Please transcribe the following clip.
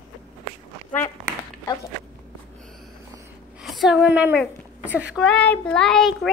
Right. Okay. So remember, subscribe, like,